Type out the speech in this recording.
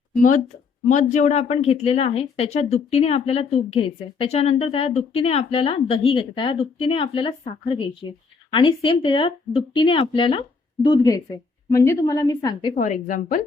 मध मध जेवढं आपण घेतलेलं आहे त्याच्या दुपटीने आपल्याला तूप घ्यायचंय. त्याच्यानंतर त्या दुपटीने आपल्याला दही घ्यायचं, त्या दुपटीने आपल्याला साखर घ्यायची आहे आणि सेम त्याच्या दुपटीने आपल्याला दूध घ्यायचंय. म्हणजे तुम्हाला मी सांगते, फॉर एक्झाम्पल.